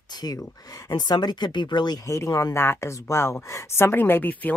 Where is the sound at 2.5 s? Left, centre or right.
Left.